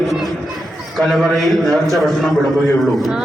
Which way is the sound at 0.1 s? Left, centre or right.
Centre.